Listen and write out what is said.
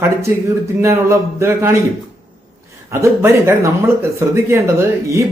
കടിച്ച് കീറി തിന്നാനുള്ള ഇതൊക്കെ കാണിക്കും. അത് വരും. കാര്യം നമ്മൾ ശ്രദ്ധിക്കേണ്ടത് ഈ